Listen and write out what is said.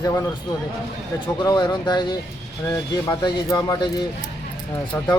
જવાનો રસ્તો છે, એટલે છોકરાઓ હેરાન થાય છે અને જે માતાજી જવા માટે જે શ્રદ્ધાળુ.